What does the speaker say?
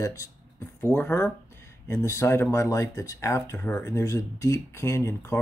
That's before her and the side of my life that's after her. And there's a deep canyon carved.